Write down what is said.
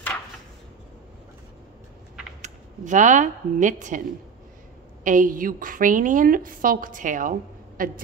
The Mitten, a Ukrainian folktale.